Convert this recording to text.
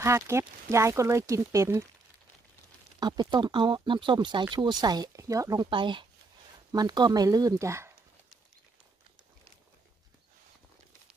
พาเก็บยายก็เลยกินเป็น เอาไปต้มเอาน้ำส้มสายชูใส่เยาะลงไป มันก็ไม่ลื่นจ้ะ